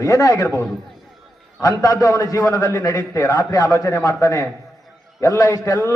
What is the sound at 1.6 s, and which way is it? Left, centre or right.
A man's voice, left.